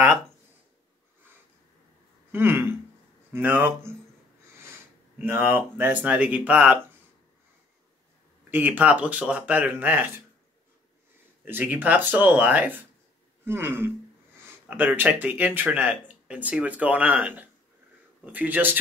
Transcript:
Pop? No. No, that's not Iggy Pop. Iggy Pop looks a lot better than that. Is Iggy Pop still alive? I better check the internet and see what's going on. If you just